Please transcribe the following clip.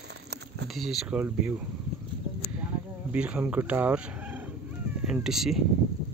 This is called view. बिरखमको tower, NTC.